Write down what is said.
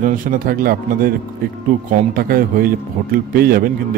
জংশনে থাকলে আপনাদের একটু কম টাকায় হয়ে হোটেল পেয়ে যাবেন, কিন্তু।